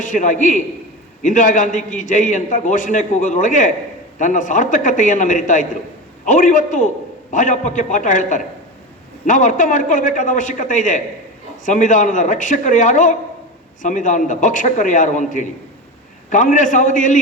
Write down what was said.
ಸದಸ್ಯರಾಗಿ ಇಂದಿರಾ ಗಾಂಧಿ ಕಿ ಜೈ ಅಂತ ಘೋಷಣೆ ಕೂಗೋದ್ರೊಳಗೆ ತನ್ನ ಸಾರ್ಥಕತೆಯನ್ನು ಮೆರಿತಾ ಇದ್ರು. ಅವರು ಇವತ್ತು ಭಾಜಪಕ್ಕೆ ಪಾಠ ಹೇಳ್ತಾರೆ. ನಾವು ಅರ್ಥ ಮಾಡ್ಕೊಳ್ಬೇಕಾದ ಅವಶ್ಯಕತೆ ಇದೆ. ಸಂವಿಧಾನದ ರಕ್ಷಕರು ಯಾರು, ಸಂವಿಧಾನದ ಭಕ್ಷಕರು ಯಾರು ಅಂಥೇಳಿ. ಕಾಂಗ್ರೆಸ್ ಅವಧಿಯಲ್ಲಿ.